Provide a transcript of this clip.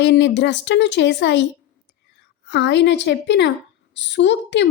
ఆయన్ని ద్రష్టను చేశాయి. ఆయన చెప్పిన సూక్తి.